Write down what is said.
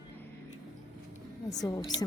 Зовсім.